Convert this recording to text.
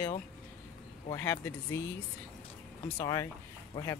Or have the disease. I'm sorry, or have